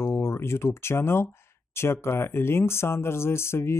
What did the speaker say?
YouTube channel. Check links under this video.